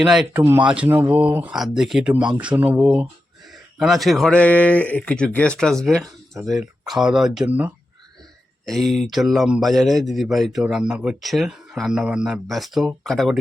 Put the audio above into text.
না একটু মাছ নেবো আর দেখি একটু মাংস নেবো, কারণ আজকে ঘরে কিছু গেস্ট আসবে, তাদের খাওয়া দাওয়ার জন্য। এই চললাম বাজারে। দিদিভাই তো রান্না করছে, রান্না বান্না ব্যস্ত, কাটাকুটি।